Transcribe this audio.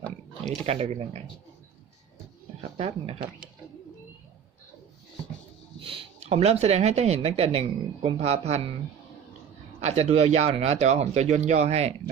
มีวิธีการเดินยังไง นะครับแป๊บนึงนะครับ ผมเริ่มแสดงให้ได้เห็นตั้งแต่1กุมภาพันธ์ อาจจะดูยาวๆหน่อยนะ แต่ว่าผมจะย่นย่อให้